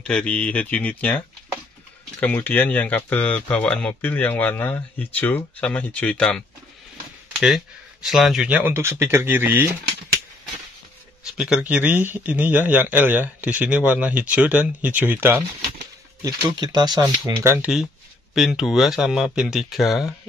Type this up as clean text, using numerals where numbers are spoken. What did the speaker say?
Dari head unitnya. Kemudian yang kabel bawaan mobil yang warna hijau sama hijau hitam. Oke, selanjutnya untuk speaker kiri. Speaker kiri ini ya, yang L ya. Di sini warna hijau dan hijau hitam. Itu kita sambungkan di pin 2 sama pin 3.